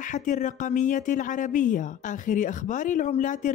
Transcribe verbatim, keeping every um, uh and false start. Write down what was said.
الرقمية العربية، آخر أخبار العملات.